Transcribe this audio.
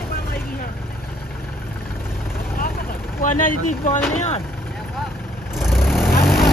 वो नजदीक बांधने यार।